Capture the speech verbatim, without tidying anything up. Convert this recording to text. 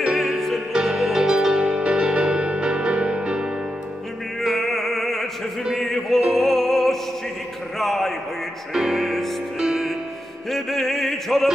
Lud. Mieć w miłości kraj ojczysty, być od